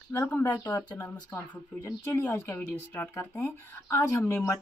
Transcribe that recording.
Welcome back to our channel Muskan food fusion. चलिए आज का वीडियो स्टार्ट करते हैं। आज हमने।